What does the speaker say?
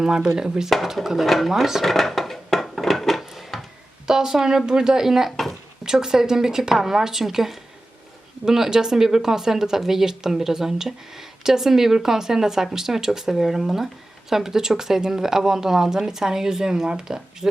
Var. Böyle ıvır zıvır tokalarım var. Daha sonra burada yine çok sevdiğim bir küpem var. Çünkü bunu Justin Bieber konserinde ve yırttım biraz önce. Justin Bieber konserinde takmıştım ve çok seviyorum bunu. Sonra burada çok sevdiğim ve Avon'dan aldığım bir tane yüzüğüm var. Bu da yüzük.